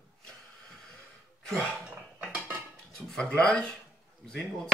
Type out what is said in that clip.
Tja, zum Vergleich sehen wir uns.